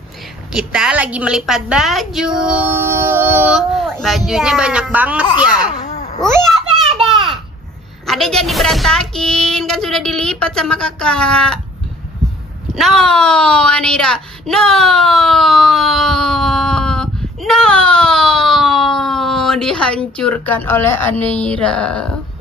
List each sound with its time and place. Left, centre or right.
0.5 s a woman's voice: centre
5.6 s a sound: left
8.1 s a woman's voice: centre
12.7 s a woman's voice: centre